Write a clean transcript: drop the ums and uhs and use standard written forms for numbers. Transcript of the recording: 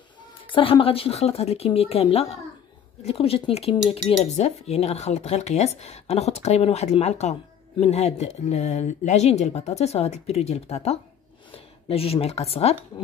صراحة ما غاديش نخلط هاد الكمية كاملة، قلت لكم جاتني الكمية كبيرة بزاف، يعني غنخلط غير القياس. غناخذ تقريبا واحد المعلقة من هاد العجين ديال البطاطس وهاد ال purée ديال البطاطا، لا جوج معلقات صغار.